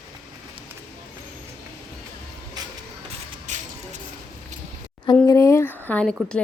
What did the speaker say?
അങ്ങനെ ആനക്കുട്ടിലെ.